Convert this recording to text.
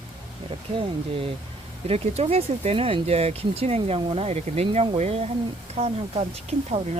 이렇게 이제 이렇게 쪼갰을 때는 이제 김치 냉장고나 이렇게 냉장고에 한 칸 한 칸 치킨 타올이나.